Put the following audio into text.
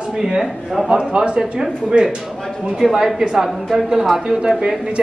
लक्ष्मी है और third statue है कुबेर, उनके वाइफ के साथ। उनका भी कल हाथी होता है, पेट नीचे।